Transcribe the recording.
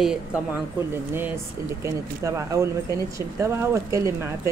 طبعا كل الناس اللي كانت متابعة أو اللي ما كانتش متابعة، واتكلم مع.